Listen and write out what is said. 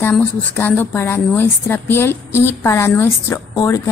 Estamos buscando para nuestra piel y para nuestro organismo.